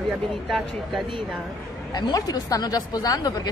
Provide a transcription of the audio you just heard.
Viabilità cittadina. Molti lo stanno già sposando perché